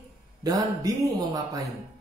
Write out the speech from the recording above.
Dan bingung mau ngapain.